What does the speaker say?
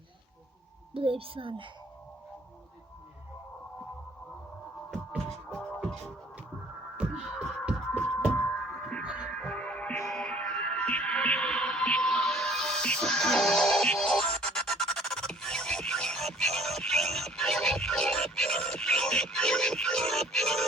Bu da efsane.